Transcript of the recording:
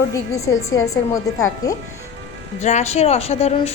Degree সেলসিয়াসের মধ্যে থাকে। দ্রাসের অসাধারণ।